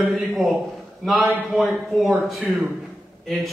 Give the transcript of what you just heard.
Equal 9.42 inches.